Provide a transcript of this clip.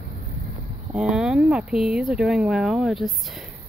And my peas are doing well. I just